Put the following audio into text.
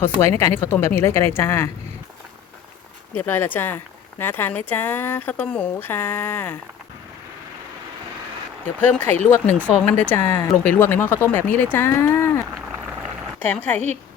ข้าวสวยในการเฮ็ดข้าวต้มแบบนี้เลยก็ได้จ้า เรียบร้อยแล้วจ้า น่าทานไหมจ้าข้าวต้มหมูค่ะ เดี๋ยวเพิ่มไข่ลวกหนึ่งฟองนำเด้อจ้า ลงไปลวกในหม้อข้าวต้มแบบนี้เลยจ้า แถมไข่ให้อีก